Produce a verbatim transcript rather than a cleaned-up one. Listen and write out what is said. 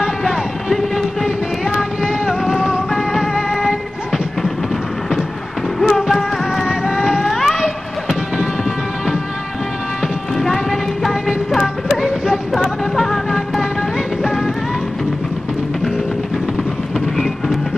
Did you see the argument?